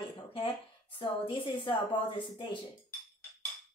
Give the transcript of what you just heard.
Okay, so this is about this dish.